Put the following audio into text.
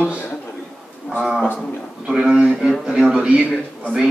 A doutora Helena do Olívio, também.